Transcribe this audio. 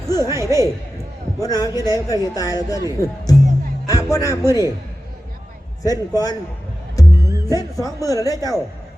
คือให้เว้ย บ่หนาวจังได๋มันก็สิตายแล้วตัวนี้ อาบบ่น้ำมื้อนี่ เส้นก่อน เส้นสองมือแล้วเด้เจ้า